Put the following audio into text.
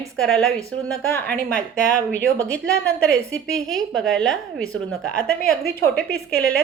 करायला विसरू नका आणि त्या व्हिडिओ बघितल्यानंतर रेसिपीही बघायला विसरू नका. आता मी अगदी छोटे पीस केलेले आहेत.